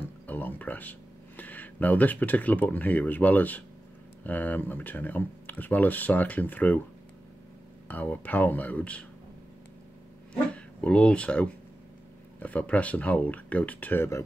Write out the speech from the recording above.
A long press. Now this particular button here, as well as, let me turn it on, as well as cycling through our power modes, will also, if I press and hold, go to turbo.